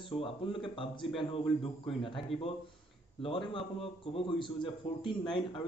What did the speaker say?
চ' আপোনালোকে PUBG Ben হ'ব বুলি দুখ কৰি নাথাকিব। লগতে মই আপোনালোকক ক'ব খুজিছোঁ যে 49 আৰু।